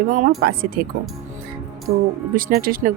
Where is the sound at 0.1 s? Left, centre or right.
Right.